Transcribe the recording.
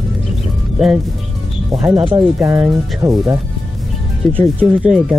但我还拿到一杆丑的，就是这一杆。